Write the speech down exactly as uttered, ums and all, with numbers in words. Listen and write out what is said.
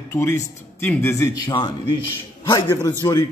Turist timp de zece ani. Deci, haide, frățiorii.